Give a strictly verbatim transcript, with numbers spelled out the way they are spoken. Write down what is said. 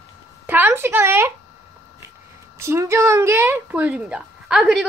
다음 시간에 진정한 게 보여줍니다. 아, 그리고.